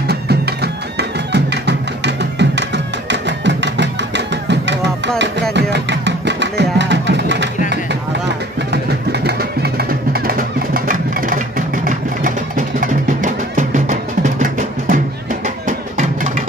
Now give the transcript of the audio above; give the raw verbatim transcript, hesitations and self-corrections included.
அப்பா இருக்கிறாங்க இல்லையா? அதான்.